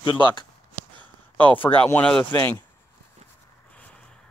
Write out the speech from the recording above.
Good luck. Oh, forgot one other thing.